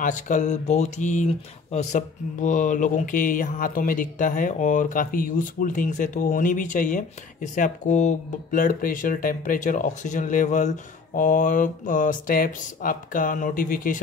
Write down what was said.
आजकल बहुत ही सब लोगों के यहाँ हाथों में दिखता है और काफ़ी यूज़फुल थिंग्स है, तो होनी भी चाहिए। इससे आपको blood pressure, temperature, oxygen level और स्टेप्स, आपका नोटिफिकेशन।